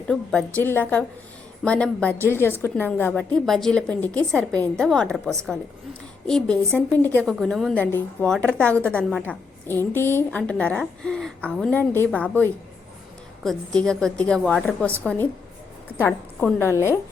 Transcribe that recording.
బజ్జీల్లాగా మనం బజ్జీలు చేసుకుంటున్నాం కాబట్టి బజ్జీల పిండికి సరిపోయేంత వాటర్ పోసుకోవాలి. ఈ బేసన్ పిండికి ఒక గుణం ఉందండి, వాటర్ తాగుతుంది అనమాట. ఏంటి అంటున్నారా? అవునండి బాబోయ్, కొద్దిగా కొద్దిగా వాటర్ పోసుకొని తడుపుకుండాలే.